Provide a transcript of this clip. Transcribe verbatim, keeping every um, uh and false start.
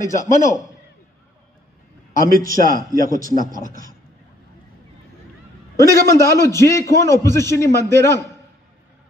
Mano Amit Shah yako chingna paraka. Uni gaman dalo je kon opposition ni manderang.